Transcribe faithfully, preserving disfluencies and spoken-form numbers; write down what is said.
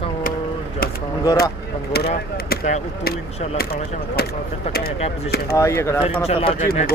मंगोरा। मंगोरा ते उत्तू इंशाअल्लाह खाना शाना खासा, फिर तकने क्या पोजीशन। हाँ, ये करा। फिर इंशाअल्लाह।